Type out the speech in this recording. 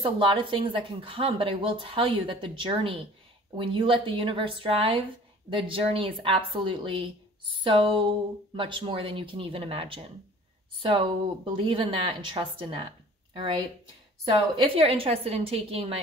A lot of things that can come, but I will tell you that the journey, when you let the universe drive, the journey is absolutely so much more than you can even imagine. So believe in that and trust in that. All right. So if you're interested in taking my